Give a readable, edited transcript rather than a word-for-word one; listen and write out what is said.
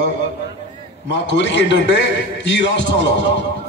మా కోరిక ఏంటంటే ఈ రాష్ట్రంలో.